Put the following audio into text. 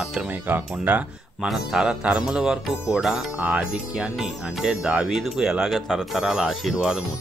మాత్రమే కాకుండా మన తరతరముల వరకు కూడా ఆ ఆధిక్యాన్ని, అంటే దావీదుకు ఎలాగ తరతరాల ఆశీర్వాదం.